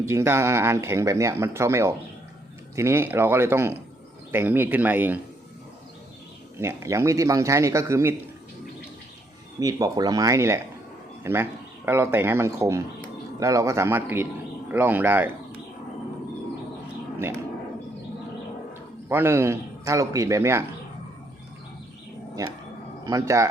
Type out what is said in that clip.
ริงๆถ้าอานแข็งแบบเนี้ยมันเซาะไม่ออก ทีนี้เราก็เลยต้องแต่งมีดขึ้นมาเอง เนี่ยอย่างมีดที่บังใช้นี่ก็คือมีดปอกผลไม้นี่แหละ เห็นไหมแล้วเราแต่งให้มันคม แล้วเราก็สามารถกรีดร่องได้ เนี่ย เพราะหนึ่งถ้าเรากรีดแบบเนี้ย เนี่ย มันจะ